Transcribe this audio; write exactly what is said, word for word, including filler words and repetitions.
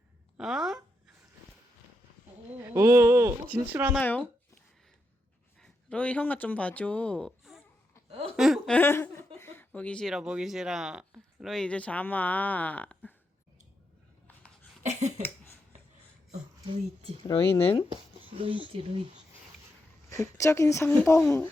어? 오, 진출하나요? 로이 형아 좀 봐줘. 보기 싫어, 보기 싫어. 로이 이제 자마. 어, 로이 있지. 로이는 로이 있지, 로이. 극적인 상봉.